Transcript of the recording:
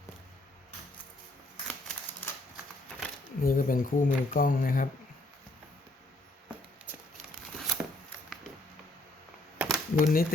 นี่ก็เป็นคู่มือกล้องนะครับ รุ่นนี้